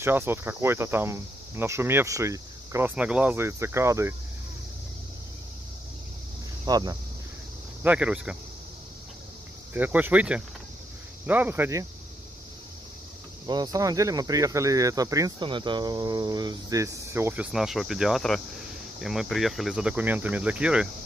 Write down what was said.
Сейчас вот какой-то там нашумевший красноглазые цикады. Ладно. Да, Кируська. Ты хочешь выйти? Да, выходи. На самом деле мы приехали, это Принстон, это здесь офис нашего педиатра. И мы приехали за документами для Киры.